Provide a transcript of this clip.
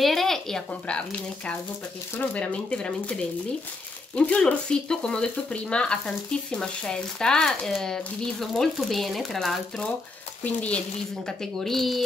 E a comprarli nel caso, perché sono veramente veramente belli. In più il loro sito, come ho detto prima, ha tantissima scelta, diviso molto bene tra l'altro, quindi è diviso in categorie.